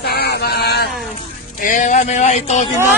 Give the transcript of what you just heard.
Ewa, mewa ito.